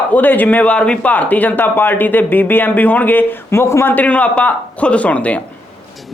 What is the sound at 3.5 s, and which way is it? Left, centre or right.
Speech, left.